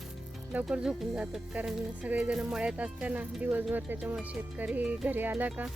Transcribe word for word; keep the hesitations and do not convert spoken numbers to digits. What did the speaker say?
लवकर झोपून जातात, कारण सगळेजण मळ्यात असताना दिवसभर, त्याच्यामुळे शेतकरी घरी आला का.